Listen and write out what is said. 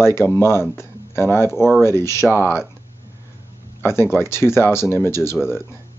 Like a month, and I've already shot, I think, like 2,000 images with it.